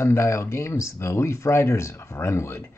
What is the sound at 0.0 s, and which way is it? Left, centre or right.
Speech, left.